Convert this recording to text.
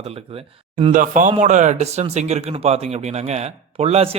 இருக்குது. இந்த ஃபார்மோட டிஸ்டன்ஸ் எங்கே இருக்குன்னு பார்த்தீங்க அப்படின்னாங்க, பொள்ளாச்சி.